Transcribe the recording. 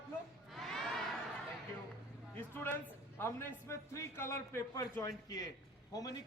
Thank you. Students, हमने इसमें 3 colour paper joint किए। How many?